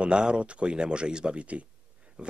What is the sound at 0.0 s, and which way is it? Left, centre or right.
Speech, right.